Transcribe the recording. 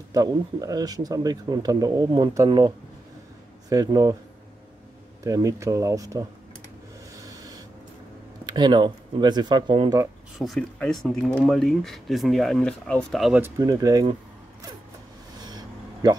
Da unten erstens am Becken und dann da oben und dann noch fehlt noch der Mittellauf da. Genau. Und wer sich fragt, warum da so viel Eisendinge rumliegen, die sind ja eigentlich auf der Arbeitsbühne gelegen. Ja.